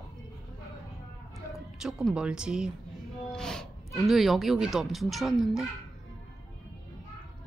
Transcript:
조금 멀지. 오늘 여기 오기도 엄청 추웠는데.